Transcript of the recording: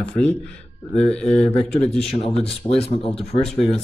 Free. The vector addition of the displacement of the first wave and